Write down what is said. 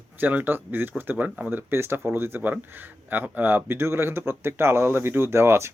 চ্যানেলটা ভিজিট করতে পারেন, আমাদের পেজটা ফলো দিতে পারেন। এখন ভিডিওগুলো কিন্তু প্রত্যেকটা আলাদা আলাদা ভিডিও দেওয়া আছে।